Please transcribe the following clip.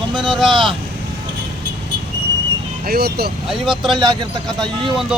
1950ರಲ್ಲಿ ಆಗಿರ್ತಕ್ಕಂಥ ಈ ಒಂದು.